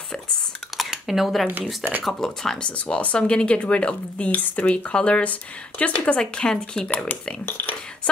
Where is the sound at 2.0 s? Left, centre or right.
Centre.